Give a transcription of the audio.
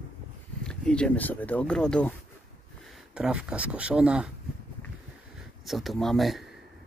Idziemy sobie do ogrodu. Trawka skoszona. Co tu mamy?